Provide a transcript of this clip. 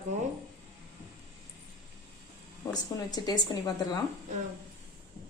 ஒரு ஸ்பூன் வச்சு டேஸ்ட் பண்ணி பார்த்துடலாம்.